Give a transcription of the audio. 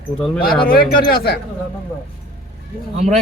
আমরা।